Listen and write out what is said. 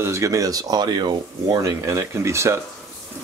Is give me this audio warning, and it can be set.